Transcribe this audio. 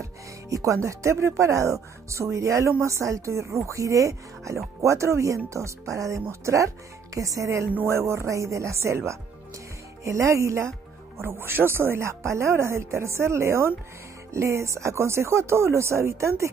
Y cuando esté preparado, subiré a lo más alto y rugiré a los cuatro vientos para demostrar que seré el nuevo rey de la selva. El águila, orgulloso de las palabras del tercer león, les aconsejó a todos los habitantes.